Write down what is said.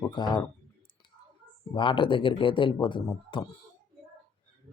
Car water దగ్గరికి అయితే వెళ్ళిపోతుంది మొత్తం.